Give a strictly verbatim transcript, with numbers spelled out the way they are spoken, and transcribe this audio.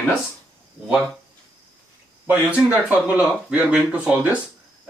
Minus one. By using that formula, we are going to solve this.